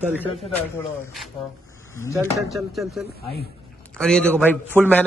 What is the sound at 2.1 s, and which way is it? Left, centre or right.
Speech, centre.